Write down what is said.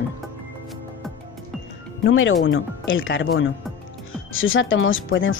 Número 1. El carbono. Sus átomos pueden